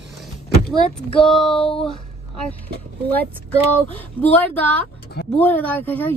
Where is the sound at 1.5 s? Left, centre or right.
Centre.